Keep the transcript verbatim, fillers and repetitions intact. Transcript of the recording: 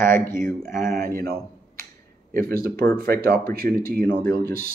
Tag you, and you know, if it's the perfect opportunity, you know, they'll just